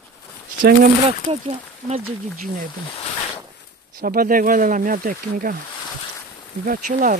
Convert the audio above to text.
Sono imbrattato mezzo di ginepro. Sapete qual è la mia tecnica? Vi faccio la